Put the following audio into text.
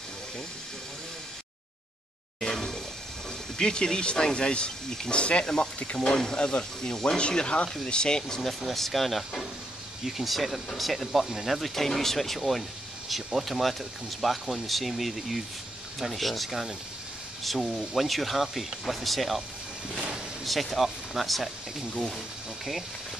Okay. The beauty of these things is you can set them up to come on whatever, you know, once you're happy with the settings and everything in this scanner, you can set the button, and every time you switch it on, she automatically comes back on the same way that you've finished scanning. So once you're happy with the setup, set it up, and that's it, it can go. Okay?